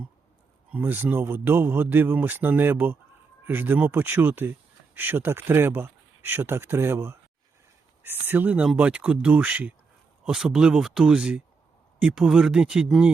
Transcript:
Ми знову довго дивимось на небо, ждемо почути, що так треба, що так треба. Зціли нам, батьку, душі, особливо в тузі, і поверни ті дні.